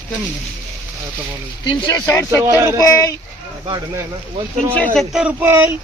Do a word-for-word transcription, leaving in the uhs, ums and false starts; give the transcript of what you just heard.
तीनशे साठ सत्तर रुपये, तीनशे सत्तर रुपये.